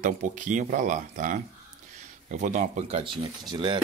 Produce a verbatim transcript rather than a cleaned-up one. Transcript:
Tá um pouquinho pra lá, tá? Eu vou dar uma pancadinha aqui de leve.